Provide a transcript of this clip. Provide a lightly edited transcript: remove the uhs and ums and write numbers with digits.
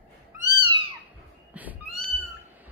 (no speech)